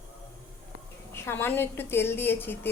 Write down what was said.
সামান্য একটু তেল দিয়েছি।